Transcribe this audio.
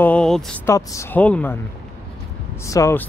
Called Stadsholmen. So